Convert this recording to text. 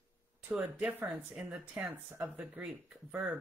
to a difference in the tense of the Greek verb.